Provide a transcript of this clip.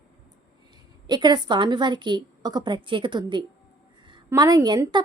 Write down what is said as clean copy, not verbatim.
ఇక్కడ స్వామివారికి ఒక ప్రత్యేకత ఉంది. మనం ఎంత